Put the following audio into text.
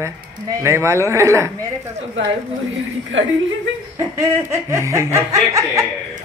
नहीं मालूम है ना? मेरे को। भाई पूरी गाड़ी। देखते हैं।